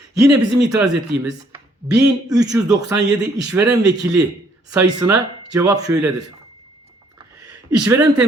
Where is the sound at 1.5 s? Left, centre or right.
Centre.